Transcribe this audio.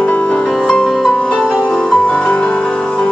(no speech)